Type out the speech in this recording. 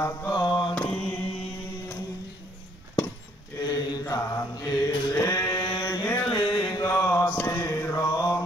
Lakoni ingkang eling-eling sira.